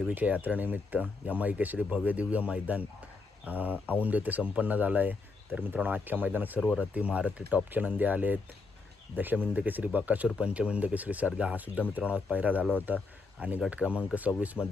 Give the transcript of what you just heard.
देवीच्या यात्रेनिमित्त यमाई केसरी भव्य दिव्य मैदान औंध येथे संपन्न झालं आहे. तर मित्रांनो, आजच्या मैदानात सर्व रती महारथी टॉपचे नंदी आले आहेत. दशमिंद केसरी बकासूर, पंचमिंद केसरी सर्जा हा सुद्धा मित्रांनो आज पायरा झाला होता आणि गट क्रमांक 26मध्ये.